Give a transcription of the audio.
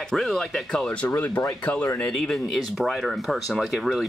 Really like that color. It's a really bright color, and it even is brighter in person. Like, it really